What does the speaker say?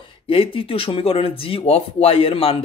এই তৃতীয় সমীকরণে জি অফ ওয়াই এর মান।